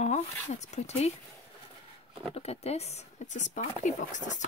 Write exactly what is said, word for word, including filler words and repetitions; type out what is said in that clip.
Oh, that's pretty. Look at this. It's a sparkly box this time.